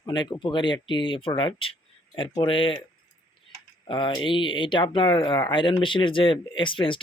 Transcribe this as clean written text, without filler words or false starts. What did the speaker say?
অনেক উপকারী একটি প্রোডাক্ট। এরপরে এইটা আপনার আয়রন মেশিনের যে এক্সপিরিয়েন্সটা।